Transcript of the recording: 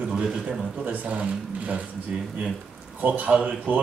노래들 때문에 또다시 사랑이라든지, 예, 가을 9월.